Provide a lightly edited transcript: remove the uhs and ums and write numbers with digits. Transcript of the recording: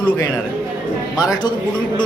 लोक येणार आहेत. महाराष्ट्रातून कुठून कुठून.